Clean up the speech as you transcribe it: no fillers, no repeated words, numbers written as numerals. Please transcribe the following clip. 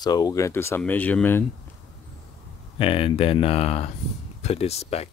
So we're gonna do some measurement and then put this back.